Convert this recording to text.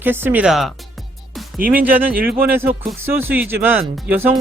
했습니다. 이민자는 일본에서 극소수이지만 여성